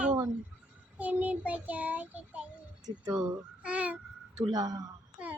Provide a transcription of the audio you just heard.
कोण? तिथं तुला.